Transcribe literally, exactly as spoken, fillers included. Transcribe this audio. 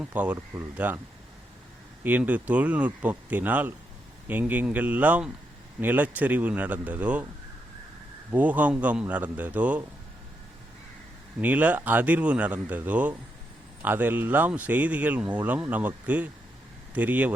Powerful தான். இன்று தொழில்நுட்பத்தினால் எங்கெங்கெல்லாம் நிலச்சரிவு நடந்ததோ, பூகம்பம் நடந்ததோ, நில அதிர்வு நடந்ததோ, அதெல்லாம் செய்திகள் மூலம் நமக்கு தெரிய.